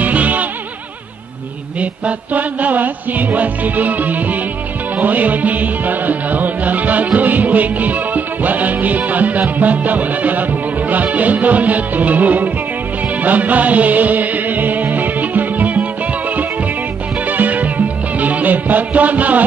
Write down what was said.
Nimepatwa na wasiwasi mwingi moyoni, mara naona maadui wengi wananipatapata, wanataka kuvuruga pendo letu mamaye. Nimepatwa na.